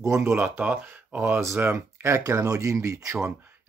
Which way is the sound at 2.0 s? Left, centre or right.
Right.